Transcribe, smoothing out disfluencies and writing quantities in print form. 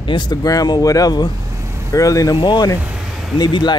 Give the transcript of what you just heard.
Instagram or whatever early in the morning, and they be like,